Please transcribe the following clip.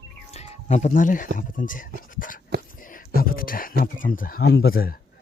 44, 45, 46, 48, 49, 50.